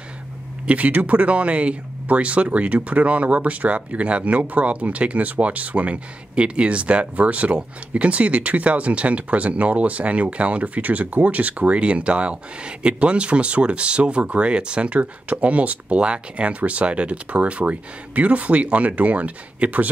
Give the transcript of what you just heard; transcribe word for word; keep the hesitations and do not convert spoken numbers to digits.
If you do put it on a bracelet or you do put it on a rubber strap, you're gonna have no problem taking this watch swimming. It is that versatile. You can see the two thousand ten to present Nautilus annual calendar features a gorgeous gradient dial. It blends from a sort of silver gray at center to almost black anthracite at its periphery. Beautifully unadorned, it preserves